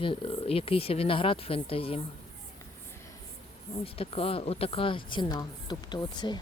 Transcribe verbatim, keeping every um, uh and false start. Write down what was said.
Якийсь виноград фентезі. Ось така, отака ціна. Тобто оце.